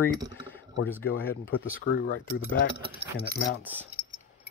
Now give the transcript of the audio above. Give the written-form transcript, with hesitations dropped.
Or just go ahead and put the screw right through the back and it mounts.